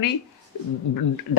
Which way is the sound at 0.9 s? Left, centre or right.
Left.